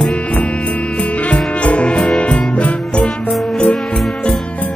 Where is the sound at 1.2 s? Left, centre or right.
Left.